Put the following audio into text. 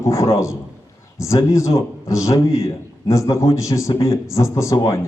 Фразу: "Залізо ржавіє, не знаходячи собі застосування".